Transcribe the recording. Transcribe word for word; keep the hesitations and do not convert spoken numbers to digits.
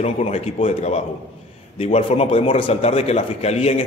Con los equipos de trabajo. De igual forma, podemos resaltar de que la Fiscalía en